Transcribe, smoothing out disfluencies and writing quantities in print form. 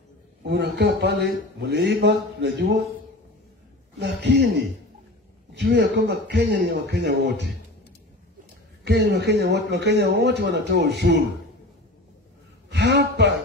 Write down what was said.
Unakaa pale, mliiba, tunajua, lakini juu ya kwamba Kenya ni ya Wakenya wote. Kenya ni Wakenya wote, Wakenya wote wanatoa ushuru hapa.